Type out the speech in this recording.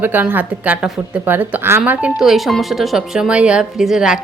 কারণ হাতে কাটা ফুটতে পারে। তো আমার কিন্তু এই সমস্যাটা সবসময় ফ্রিজে।